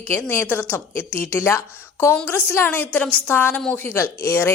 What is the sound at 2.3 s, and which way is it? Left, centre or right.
A woman's voice, left.